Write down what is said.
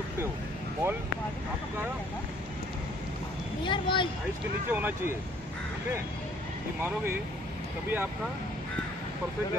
सकते हो। बॉल आपका आइस के नीचे होना चाहिए। ओके, ये मारोगे तभी आपका परफेक्ट।